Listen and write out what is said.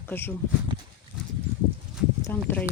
Покажу. Там троянда.